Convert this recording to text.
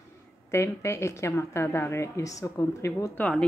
Tempe è chiamata a dare il suo contributo alle